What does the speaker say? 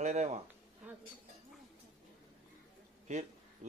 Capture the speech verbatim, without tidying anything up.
खड़े रहे वहाँ। हाँ। फिर।